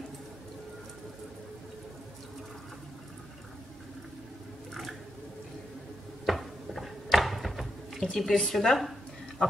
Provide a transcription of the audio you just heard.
И теперь сюда.